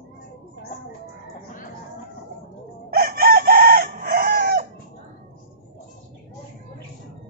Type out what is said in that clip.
(no speech)